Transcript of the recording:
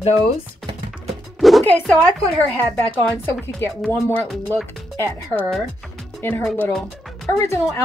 Those. Okay, so I put her hat back on so we could get one more look at her in her little original.